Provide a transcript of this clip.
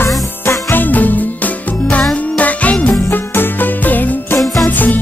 爸爸爱你，妈妈爱你，天天早起。